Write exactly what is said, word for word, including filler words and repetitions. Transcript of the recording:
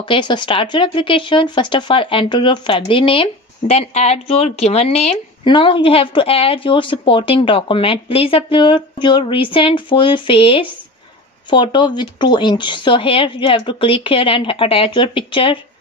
Okay, so start your application. First of all, enter your family name, then add your given name. Now you have to add your supporting document. Please upload your recent full face photo with two inch. So here you have to click here and attach your picture.